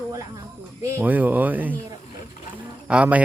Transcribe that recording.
Wala nga tubig. Oy, oo, eh. Mahirap daw ano. Ah,